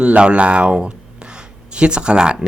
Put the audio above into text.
ราวๆคริสต์ศักราช